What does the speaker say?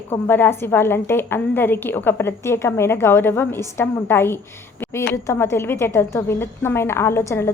కుంభరాశి వాళ్ళంటే అందరికీ ఒక ప్రత్యేకమైన గౌరవం, ఇష్టం ఉంటాయి. వీరు తమ తెలివితేటలతో, వినూత్నమైన ఆలోచనలతో.